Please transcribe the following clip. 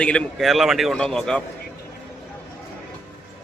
ഏതെങ്കിലും കേരള വണ്ടി കൊണ്ടോ നോക്കാം.